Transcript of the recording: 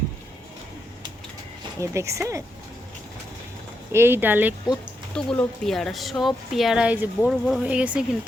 এ দেখছে এই ডালে কতগুলো পেয়ারা, সব পেয়ারা এই যে বড় বড় হয়ে গেছে কিন্তু।